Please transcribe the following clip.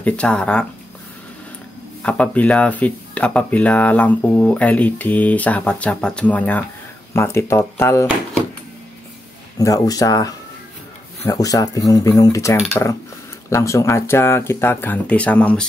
Cara apabila lampu LED sahabat-sahabat semuanya mati total, nggak usah bingung-bingung di jumper, langsung aja kita ganti sama mesin.